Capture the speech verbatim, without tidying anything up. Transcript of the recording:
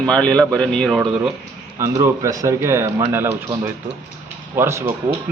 ಮಾಡಲಿಲ್ಲ, ಬರೀ ನೀರು ಹೊಡೆದ್ರು. ಅಂದರೂ ಪ್ರೆಷರ್ಗೆ ಮಣ್ಣೆಲ್ಲ ಉಚ್ಕೊಂಡು ಹೋಯ್ತು. ಒರೆಸ್ಬೇಕು. ಉಪ್ಪು.